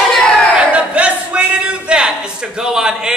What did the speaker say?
And the best way to do that is to go on